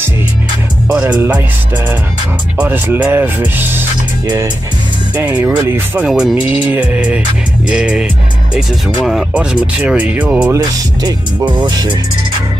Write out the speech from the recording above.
All that lifestyle, all this lavish, yeah. They ain't really fucking with me, yeah. They just want all this materialistic bullshit.